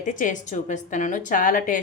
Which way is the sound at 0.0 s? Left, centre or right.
Left.